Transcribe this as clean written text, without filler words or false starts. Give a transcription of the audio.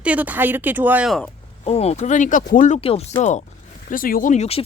때도 다 이렇게 좋아요. 그러니까 고를 게 없어. 그래서 요거는 60.